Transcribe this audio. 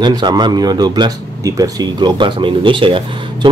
Sama MIUI 12 di versi global sama Indonesia ya.